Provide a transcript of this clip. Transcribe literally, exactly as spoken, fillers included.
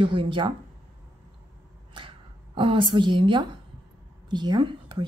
Його ім'я. А, своє ім'я є.